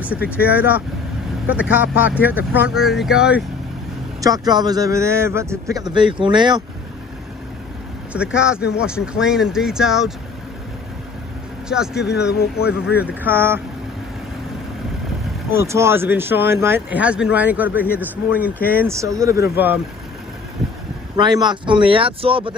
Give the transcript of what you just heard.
Pacific Toyota. Got the car parked here at the front, ready to go. Truck driver's over there, about to pick up the vehicle now. So the car's been washed and cleaned and detailed. Just giving you the overview of the car. All the tyres have been shined, mate. It has been raining quite a bit here this morning in Cairns, so a little bit of rain marks on the outside, but